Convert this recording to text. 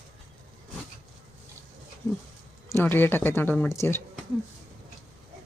ನೋಡ್ರಿ, ಏಟ್ ಆಕೈತೆ ನೋಡ್ರಿ ಮಡ್ಚಿದ್ರಿ.